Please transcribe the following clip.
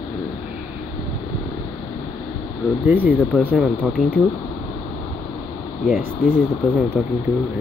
So this is the person I'm talking to. Yes, this is the person I'm talking to.